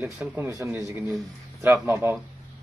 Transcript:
Election कमिसननि जिखिनि draft माबा।